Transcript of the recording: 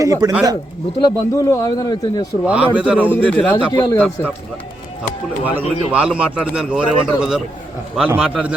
ఇప్పుడు మృతుల బంధువులు ఆవేదన వ్యక్తం చేస్తారు. వాళ్ళు అడుగుతున్నారు రోడ్డు ఆవేదన ఉంది. గురించి, రాజకీయాలు కాదు సార్. తప్పు వాళ్ళ గురించి వాళ్ళు మాట్లాడిన దానికి ఎవరేమంటారు బ్రదర్? వాళ్ళు మాట్లాడిన.